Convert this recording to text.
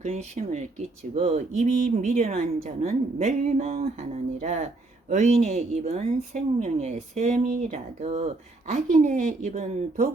근심을 끼치고 입이 미련한 자는 멸망하느니라. 의인의 입은 생명의 샘이라도 악인의 입은 독.